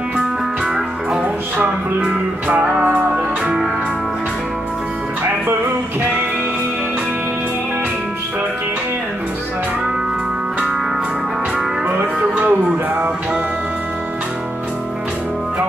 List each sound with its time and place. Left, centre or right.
1.2 s music: right
12.2 s music: right